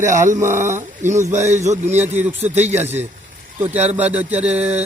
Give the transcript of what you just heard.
હાલમાં યુનુસભાઈ જો દુનિયાથી રૂખસત થઈ ગયા છે, તો ત્યારબાદ અત્યારે.